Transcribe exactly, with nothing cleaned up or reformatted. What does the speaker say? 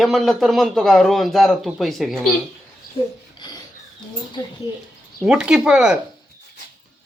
म्हणलं तर म्हणतो का रोहन, जरा तू पैसे घे म्हणून. उठकी पळ.